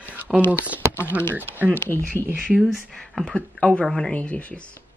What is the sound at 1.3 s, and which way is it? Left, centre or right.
Speech, right.